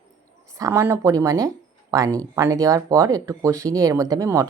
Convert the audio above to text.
সামান্য পরিমাণে পানি। পানি দেওয়ার পর একটু কষিয়ে নিয়ে এর মধ্যে আমি মটর।